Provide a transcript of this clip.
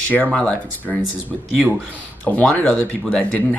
Share my life experiences with you. I wanted other people that didn't